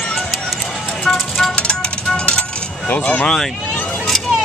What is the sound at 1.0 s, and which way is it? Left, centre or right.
Vehicle, centre.